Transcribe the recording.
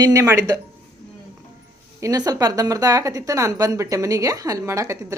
ನಿನ್ನೆ ಮಾಡಿದ್ದು ಇನ್ನೂ ಸ್ವಲ್ಪ ಅರ್ಧಂಬರ್ಧ ಆಕತ್ತಿತ್ತು. ನಾನು ಬಂದ್ಬಿಟ್ಟೆ ಮನೆಗೆ, ಅಲ್ಲಿ ಮಾಡಾಕತ್ತಿದ್ರು.